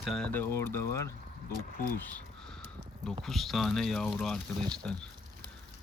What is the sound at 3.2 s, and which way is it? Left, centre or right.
Speech, centre.